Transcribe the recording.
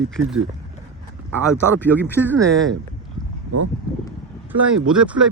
필드. 아, 따로 여긴 필드네. 어? Fly model fly.